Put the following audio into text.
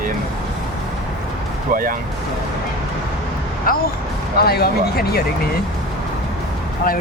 ม จั่วยัง เอ้า อะไรวะมีดีแค่นี้เหรอเด็กนี้ อะไรวะ